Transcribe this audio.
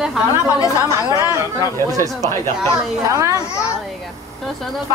行啦，快啲上埋佢啦。有隻 spider。上啦。搞你嘅，再上多。